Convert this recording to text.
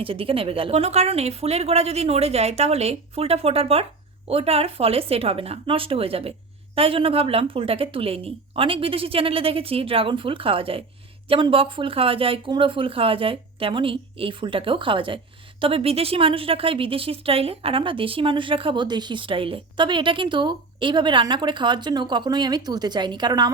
নিচের দিকে নেমে গেল। কোনো কারণে ফুলের গোড়া যদি নড়ে যায় তাহলে ফুলটা ফোটার পর ওটা আর ফলে সেট হবে না, নষ্ট হয়ে যাবে। তাই জন্য ভাবলাম ফুলটাকে তুলেই নিই। অনেক বিদেশি চ্যানেলে দেখেছি ড্রাগন ফুল খাওয়া যায়, যেমন বক ফুল খাওয়া যায়, কুমড়ো ফুল খাওয়া যায়, তেমনই এই ফুলটাকেও খাওয়া যায়। তবে বিদেশি মানুষরা খায় বিদেশি স্টাইলে, আর আমরা দেশি মানুষরা খাবো দেশি স্টাইলে। তবে এটা কিন্তু এইভাবে রান্না করে খাওয়ার জন্য কখনোই আমি তুলতে চাইনি, কারণ আমার